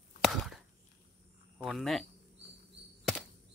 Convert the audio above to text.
ஒன்று.